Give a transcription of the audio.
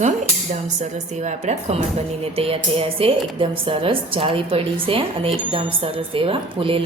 એકદમ સરસ એવા આપણા ખમણ બનીને તૈયાર થયા છે. એકદમ સરસ જાળી પડી છે અને એકદમ સરસ એવા ફૂલેલા.